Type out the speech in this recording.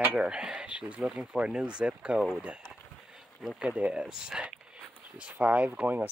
She's looking for a new zip code. Look at this. She's 5 going on.